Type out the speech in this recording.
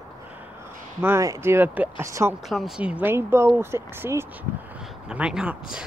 Might do a bit of Tom Clancy's Rainbow Six Siege. I might not.